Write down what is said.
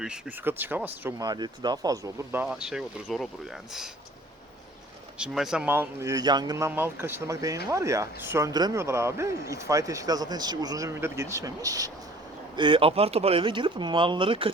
Üst katı çıkamazsın. Çok maliyeti daha fazla olur. Daha şey olur, zor olur yani. Şimdi mesela yangından mal kaçırmak deyim var ya, söndüremiyorlar abi. İtfaiye teşkilatı zaten hiç uzunca bir müddet gelişmemiş. Apar topar eve girip malları